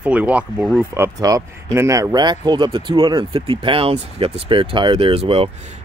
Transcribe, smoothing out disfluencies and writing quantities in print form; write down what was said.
Fully walkable roof up top. And then that rack holds up to 250 pounds. You got the spare tire there as well.